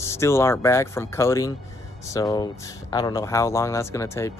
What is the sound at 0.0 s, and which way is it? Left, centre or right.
Speech, centre.